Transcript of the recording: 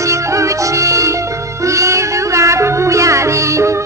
ချီဦးချီ ဤသူကဖူးရသည်။